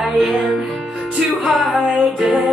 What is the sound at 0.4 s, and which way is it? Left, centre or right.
Music, centre.